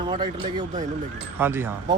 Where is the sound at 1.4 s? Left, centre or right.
Centre.